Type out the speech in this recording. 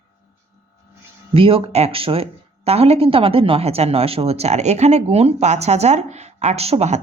বিয়োগ 100, তাহলে কিন্তু আমাদের 9900 হচ্ছে। আর এখানে গুণ 5872।